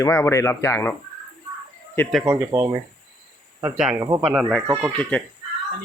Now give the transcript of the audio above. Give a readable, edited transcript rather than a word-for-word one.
มาบ่ได้รับจ้างเนาะ เฮ็ดแต่ของเจ้าของแหม รับจ้างก็พอปานนั้นแหละ ก็แก๊กๆ